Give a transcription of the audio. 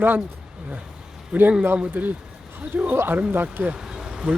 노란 은행나무들이 아주 아름답게.